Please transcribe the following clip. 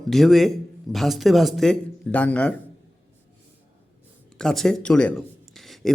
ঢেউয়ে ভাসতে ভাসতে ডাঙ্গার কাছে চলে এলো।